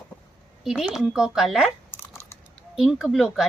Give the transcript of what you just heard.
ఇది ఇంకో colour, ink blue colour.